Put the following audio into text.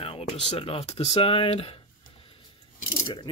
Now we'll just set it off to the side. We've got our new